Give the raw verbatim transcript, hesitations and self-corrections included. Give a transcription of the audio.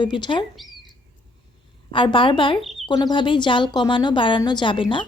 পিঠার। আর বারবার কোনোভাবেই জাল কমানো বাড়ানো যাবে না।